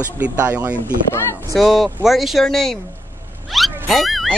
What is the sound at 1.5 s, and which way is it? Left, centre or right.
Speech, centre.